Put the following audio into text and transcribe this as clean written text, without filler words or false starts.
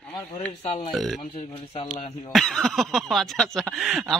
আমার ঘরের চাল নাই, মানুষের ঘরে চাল লাগানোর। আচ্ছা আচ্ছা।